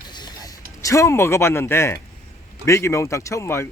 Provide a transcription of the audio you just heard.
처음 먹어봤는데 메기 매운탕 처음.